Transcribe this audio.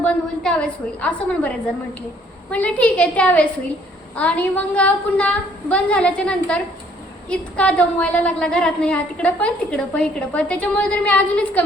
बंद होईल त्यावेळेस होईल असं पण बरेच जण म्हटले. म्हटलं ठीक आहे, त्यावेळेस होईल. आणि मग पुन्हा बंद झाल्याच्या नंतर इतका दमवायला लागला घरात नाही, हा तिकडं पळ, तिकडं पळ, इकडं पळ. त्याच्यामुळे तर मी अजूनच कमी.